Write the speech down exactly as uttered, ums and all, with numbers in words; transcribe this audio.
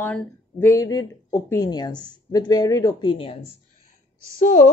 On varied opinions, with varied opinions. So,